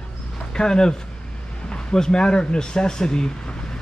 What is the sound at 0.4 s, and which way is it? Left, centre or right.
Speech, centre.